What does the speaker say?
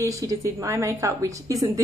She just did my makeup, which isn't